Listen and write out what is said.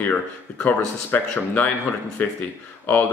Here. It covers the spectrum 950 all the